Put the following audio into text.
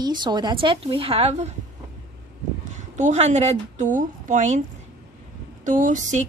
So that's it. We have 202.26.